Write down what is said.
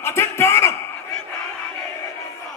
Atentana.